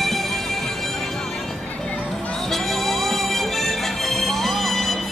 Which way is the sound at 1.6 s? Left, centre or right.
Left.